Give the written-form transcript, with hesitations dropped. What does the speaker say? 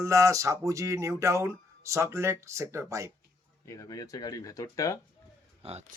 Malda Shapoji New Town, Salt Lake, sector 5। এই দেখো, এই হচ্ছে গাড়ির ভেতরটা। আচ্ছা।